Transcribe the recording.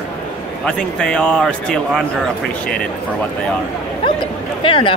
I think they are still underappreciated for what they are. Okay, fair enough.